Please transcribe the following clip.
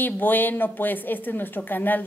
Y bueno, pues este es nuestro canal.